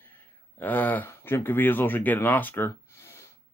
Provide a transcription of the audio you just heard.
Jim Caviezel should get an Oscar.